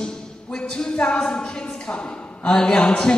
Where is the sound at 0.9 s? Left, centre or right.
Left.